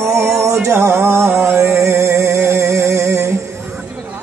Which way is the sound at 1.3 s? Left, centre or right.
Right.